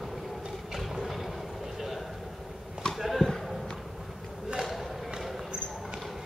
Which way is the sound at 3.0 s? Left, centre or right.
Centre.